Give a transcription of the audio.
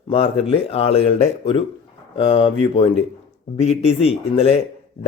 മാർക്കറ്റിൽ ആളുകളുടെ ഒരു view point. BTC ഇന്നലെ.